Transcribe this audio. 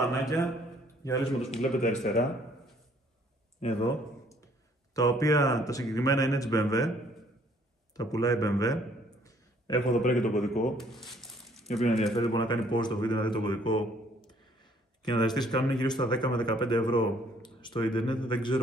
Πανάκια γυαλίσματος που βλέπετε αριστερά, εδώ, τα οποία τα συγκεκριμένα είναι της BMW, τα πουλάει BMW. Έχω εδώ πέρα και τον κωδικό, για όποιον ενδιαφέρεται μπορεί να κάνει pause το βίντεο να δει τον κωδικό και να τα ζητήσει, κάνουν γύρω στα 10 με 15 ευρώ στο ίντερνετ. Δεν ξέρω.